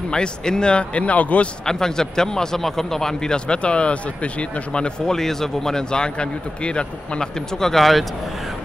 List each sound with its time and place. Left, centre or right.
0.1 s speech: left
1.7 s speech: centre
5.0 s speech: centre